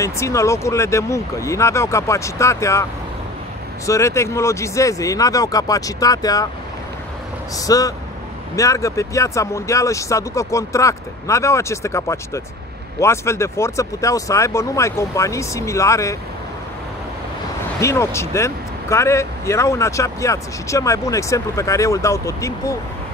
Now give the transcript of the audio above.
Mențină locurile de muncă. Ei n-aveau capacitatea să retehnologizeze, ei n-aveau capacitatea să meargă pe piața mondială și să aducă contracte. N-aveau aceste capacități. O astfel de forță puteau să aibă numai companii similare din Occident care erau în acea piață. Și cel mai bun exemplu pe care eu îl dau tot timpul